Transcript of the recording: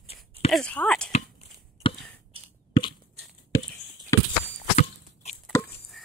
It's hot.